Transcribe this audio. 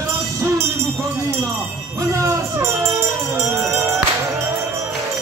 Красуні Буковина! В нас!